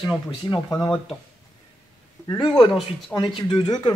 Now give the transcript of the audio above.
Possible en prenant votre temps. Le WOD ensuite, en équipe de 2, comme